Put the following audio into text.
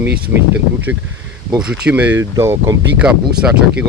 Miejscu mieć ten kluczyk, bo wrzucimy do kombika, busa czy jakiego.